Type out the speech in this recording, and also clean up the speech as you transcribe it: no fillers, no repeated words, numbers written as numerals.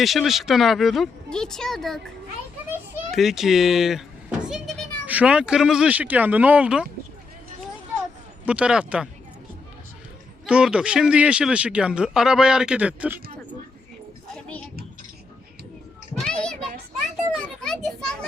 Yeşil ışıkta ne yapıyorduk? Geçiyorduk. Arkadaşım. Peki. Şimdi beni Şu an kırmızı ışık yandı. Ne oldu? Durduk. Bu taraftan. Durduk. Şimdi yeşil ışık yandı. Arabayı hareket ettir. Hayır, ben de varım. Hadi salla.